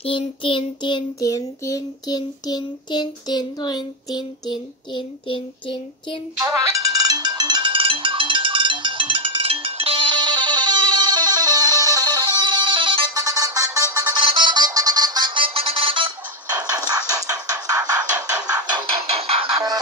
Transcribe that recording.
点点点点点点点点点点点点点点点点。